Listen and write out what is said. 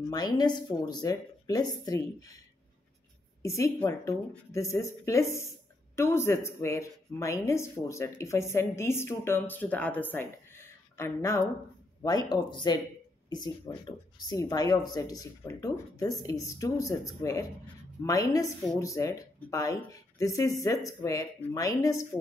Minus 4z plus 3 is equal to, this is plus 2z square minus 4z. If I send these two terms to the other side, and now y of z is equal to, see, y of z is equal to, this is 2z square minus 4z by, this is z square minus 4.